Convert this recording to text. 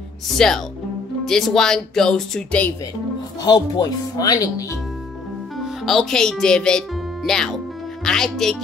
So, this one goes to David. Oh boy, finally. Okay, David. Now, I think